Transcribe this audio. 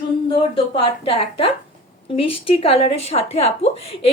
সুন্দর দোপাট্টা একটা মিষ্টি কালারের সাথে আপু।